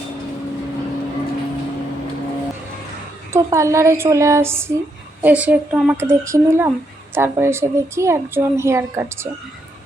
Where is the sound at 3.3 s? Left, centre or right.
Centre.